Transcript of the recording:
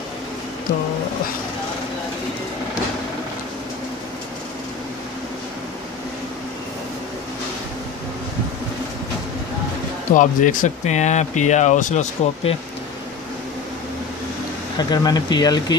तो आप देख सकते हैं PL oscilloscope पे अगर मैंने PL की